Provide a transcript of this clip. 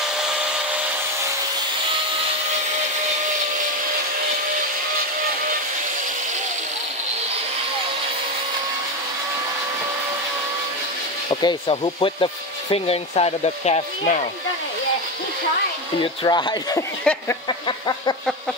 Okay, so who put the finger inside of the calf's mouth? We haven't done it yet. He tried. You tried?